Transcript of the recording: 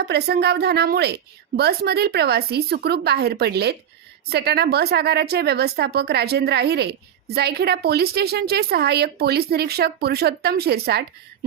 प्रसंगावधानामुळे बसमधील प्रवासी सुखरूप बाहेर पडलेत. सटाणा बस आगाराचे व्यवस्थापक राजेंद्र आहिरे, जायखेडा पोलीस स्टेशनचे सहाय्यक पोलीस निरीक्षक पुरुषोत्तम शिरसाट.